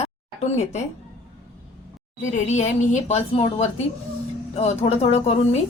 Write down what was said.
वाटून घेते. रेडी आहे. मी हे पल्स मोडवरती थोडं थोडं करून मी.